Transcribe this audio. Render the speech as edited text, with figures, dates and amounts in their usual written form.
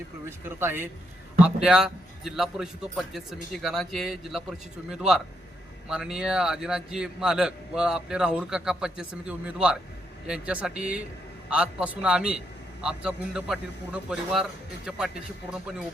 प्रवेश करत आहे. आपल्या जिल्हा परिषद व पंचायत समिती गणाचे जिल्हा परिषद उमेदवार माननीय आदिनाथजी मालक व आपले राहुल काका पंचायत समिती उमेदवार यांच्यासाठी आजपासून आम्ही आमचा गुंड पाटील पूर्ण परिवार यांच्या पाठीशी पूर्णपणे.